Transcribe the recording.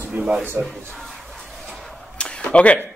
To be my disciples. Okay.